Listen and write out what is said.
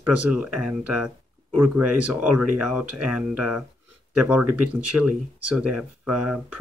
Brazil and Uruguay is already out, and they've already beaten Chile, so they have